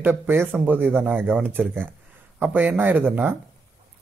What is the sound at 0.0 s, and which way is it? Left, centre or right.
Speech, right.